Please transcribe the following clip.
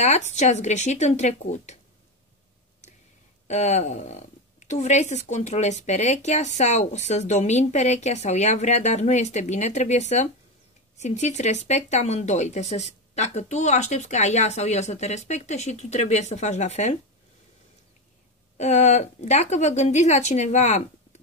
Ce ați greșit în trecut. Tu vrei să-ți controlezi perechea sau să-ți domini perechea sau ea vrea, dar nu este bine. Trebuie să simțiți respect amândoi. Deci dacă tu aștepți ca ea sau el să te respecte și tu trebuie să faci la fel. Dacă vă gândiți la cineva